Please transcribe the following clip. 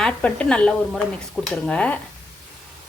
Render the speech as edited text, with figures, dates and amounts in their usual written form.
Add பண்ணிட்டு நல்லா ஒரு முறை மிக்ஸ் கொடுத்துருங்க.